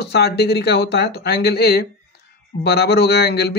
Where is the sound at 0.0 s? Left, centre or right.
Left.